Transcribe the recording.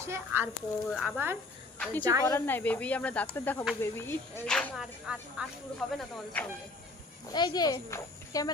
আর আবার কিছু করার নাই বেবি, আমরা ডাক্তার দেখাবো বেবি। ওই জন্য আর আর আর ট্যুর হবে না তোমাদের সঙ্গে। এই যে ক্যামেরা।